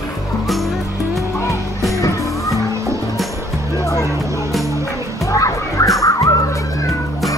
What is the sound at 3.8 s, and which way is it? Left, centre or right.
Music, left.